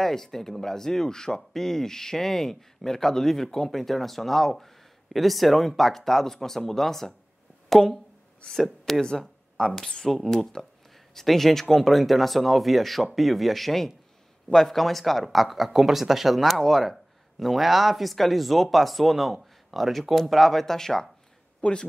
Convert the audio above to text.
Que tem aqui no Brasil, Shopee, Shein, Mercado Livre, Compra Internacional, eles serão impactados com essa mudança? Com certeza absoluta. Se tem gente comprando internacional via Shopee ou via Shein, vai ficar mais caro. A compra ser taxada na hora. Não é, ah, fiscalizou, passou, não. Na hora de comprar vai taxar. Por isso